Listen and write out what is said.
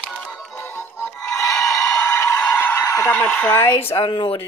I got my prize. I don't know what it